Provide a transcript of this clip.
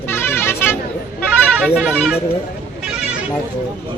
Meeting చేసినారు. ప్రజలందరూ మాకు.